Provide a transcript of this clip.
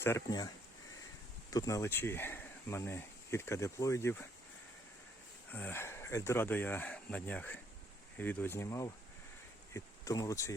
Серпня. Тут на лечі в мене кілька диплоїдів. Ельдорадо я на днях відео знімав. І в тому році.